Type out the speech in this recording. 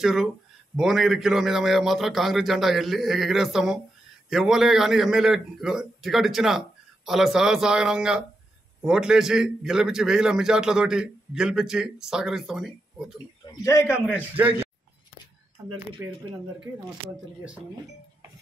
Bhuvanagiri kilo మీద మాత్రం కాంగ్రెస్ జెండా ఎగిరేస్తాము. ఎవ్వలే కానీ ఎమ్మెల్యే టికెట్ ఇచ్చినా అలా సహసహనంగా ఓట్లేసి గెలిపించి వేల మిజాట్లతోటి గెలిపించి సహకరిస్తామని కోరుతున్నాం. జై కాంగ్రెస్. జై. అందరికీ పేరు పైన అందరికీ నమస్కారం తెలియజేస్తున్నాము.